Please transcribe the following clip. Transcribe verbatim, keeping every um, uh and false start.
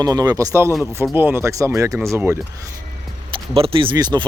Воно нове поставлено, пофарбовано так само, як і на заводі. Борти, звісно,